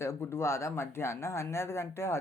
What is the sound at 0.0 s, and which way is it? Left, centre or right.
Speech, left.